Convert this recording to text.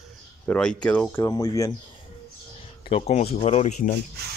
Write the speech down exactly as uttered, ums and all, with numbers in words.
Pero ahí quedó, quedó muy bien. Quedó como si fuera original.